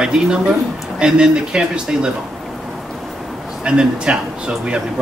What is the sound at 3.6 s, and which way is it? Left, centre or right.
Speech, centre.